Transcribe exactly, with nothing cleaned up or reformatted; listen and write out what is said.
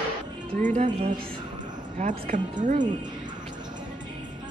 Do your deadlifts. Abs come through.